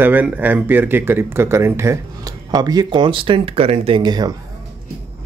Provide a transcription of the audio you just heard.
7 ampere के करीब का करंट है। अब ये कांस्टेंट करंट देंगे हम।